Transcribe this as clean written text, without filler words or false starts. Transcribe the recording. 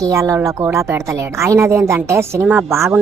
రాజకీయాలలో కూడా పెడతలేడు. ఆయనదేంటంటే సినిమా బాగున్న.